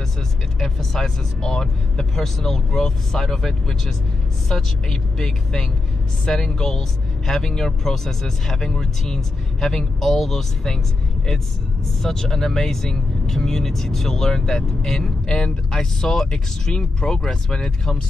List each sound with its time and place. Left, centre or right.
0.6 s speech: centre
12.0 s speech: centre